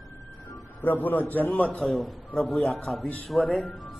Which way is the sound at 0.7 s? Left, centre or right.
Left.